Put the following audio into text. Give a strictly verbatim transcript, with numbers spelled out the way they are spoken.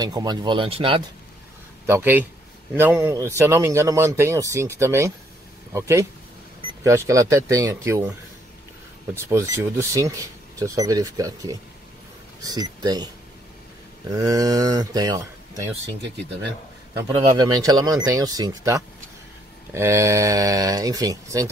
Tem comando de volante, nada. Tá ok? Não, se eu não me engano, mantém o sync também, ok? Porque eu acho que ela até tem aqui o, o dispositivo do sync. Deixa eu só verificar aqui se tem. Hum, tem, ó. Tem o sync aqui, tá vendo? Então provavelmente ela mantém o sync, tá? É, enfim, sem